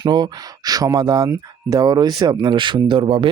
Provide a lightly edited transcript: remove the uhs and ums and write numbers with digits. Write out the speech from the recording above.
সমাধান দেওয়া রয়েছে, আপনারা সুন্দরভাবে।